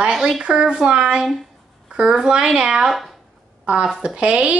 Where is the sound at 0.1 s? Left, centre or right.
Centre.